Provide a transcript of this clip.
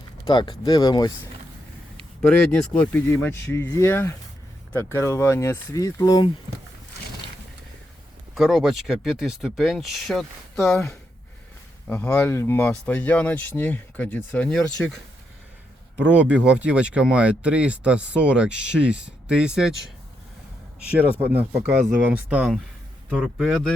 Так, дивимось. Передні склопідіймачі є. Так, керування світлом. Коробочка п'ятиступенчата. Гальма стояночні, кондиціонерчик. Пробігу автівочка має 346 тисяч. Ще раз показую вам стан торпеди.